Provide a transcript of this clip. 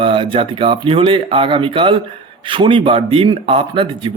জাতিকা আপনি হলে আগামীকাল শনিবার দিন আপনাদের জীবন।